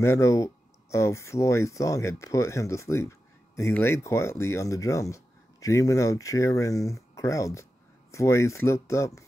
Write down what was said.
Meadow of Floyd's song had put him to sleep, and he laid quietly on the drums, dreaming of cheering crowds. Floyd slipped up.